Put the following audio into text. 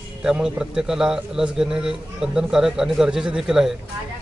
त्यामुळे प्रत्येकाला लस घेणे बंधनकारक आणि गरजेचे देखील आहे.